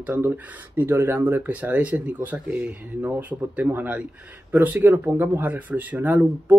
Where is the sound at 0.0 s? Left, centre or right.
Right.